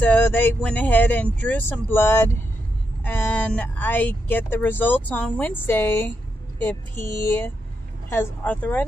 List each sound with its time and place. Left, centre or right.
0.0 s speech: centre